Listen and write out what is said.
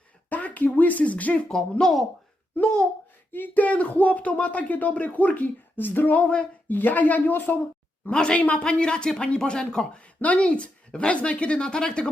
Taki łysy z grzywką, no, no. I ten chłop to ma takie dobre kurki, zdrowe, jaja niosą. Może i ma pani rację, pani Bożenko. No nic, wezmę kiedy na targ tego.